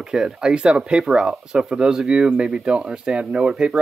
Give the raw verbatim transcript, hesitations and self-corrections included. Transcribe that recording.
Kid. I used to have a paper route. So for those of you who maybe don't understand, know what a paper